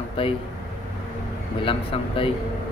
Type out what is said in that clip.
cm, 15 cm.